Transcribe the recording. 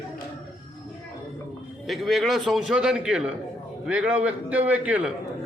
एक वेगळं संशोधन केलं, वेगळं वक्तव्य केलं.